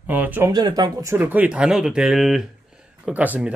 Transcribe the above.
좀 전에 딴 고추를 거의 다 넣어도 될 것 같습니다.